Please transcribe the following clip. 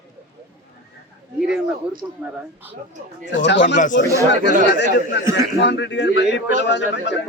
మీరేమన్నా కోరుకుంటున్నారా? కోరుకుంటున్నాను సార్. అదే చెప్తున్నాను, జగన్మోహన్ రెడ్డి గారు మళ్ళీ పిలవాలి మిమ్మల్ని.